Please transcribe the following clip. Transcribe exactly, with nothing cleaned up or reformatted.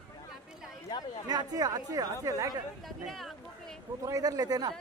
यहाँ पे यहाँ पे नहीं, अच्छी है, अच्छी है, अच्छी है लाइट। नहीं तो थोड़ा इधर लेते हैं ना।